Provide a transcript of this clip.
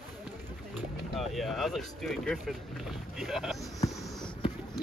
Oh yeah, I was like Stewie Griffin. Yeah.